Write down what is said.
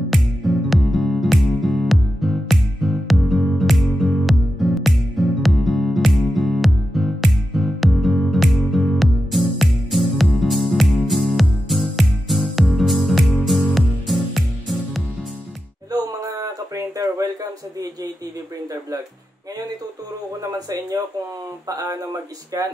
Hello mga ka-printer, welcome sa DJTV Printer Vlog. Ngayon ituturo ko naman sa inyo kung paano mag-scan.